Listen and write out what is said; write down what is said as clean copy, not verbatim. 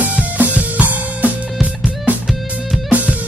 (no speech)